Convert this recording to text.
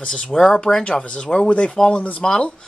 Where are branch offices? Where would they fall in this model?